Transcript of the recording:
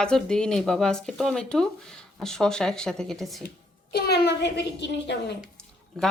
গাজর দিই নেই বাবা, আজকে টমেটো আর শসা একসাথে কেটেছি। তুমি আমার ফেভারিট জিনিস দাও নাই।